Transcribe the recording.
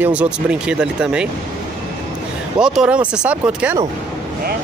Tem uns outros brinquedos ali também. O Autorama, você sabe quanto que é, não?